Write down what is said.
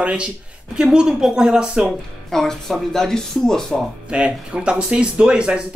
Porque muda um pouco a relação. É uma responsabilidade sua só. É, porque quando tá vocês dois, as